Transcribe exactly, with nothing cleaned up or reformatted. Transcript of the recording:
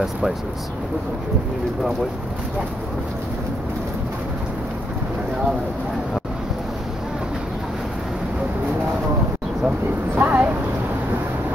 Best places. Maybe probably. Yeah. Hi.